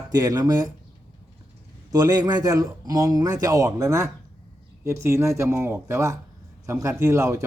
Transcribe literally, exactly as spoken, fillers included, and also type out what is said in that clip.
เจนแล้วไหม ตัวเลขน่าจะมองน่าจะออกแล้วนะ FC น่าจะมองออกแต่ว่าสำคัญที่เราจะ